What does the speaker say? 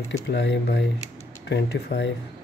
Multiply by 25.